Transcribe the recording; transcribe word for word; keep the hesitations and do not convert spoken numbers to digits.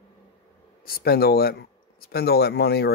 Spend all that, spend all that money right.